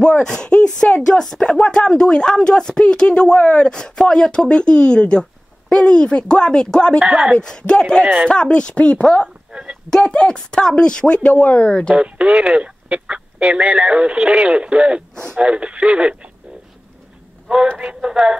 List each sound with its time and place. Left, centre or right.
0.2 s speech: centre
7.0 s speech: centre
7.3 s speech: centre
9.5 s a sound: centre
9.8 s speech: centre
11.9 s speech: right
17.6 s speech: right